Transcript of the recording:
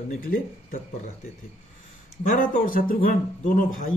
करने के लिए तत्पर रहते थे। भरत और शत्रुघ्न दोनों भाई।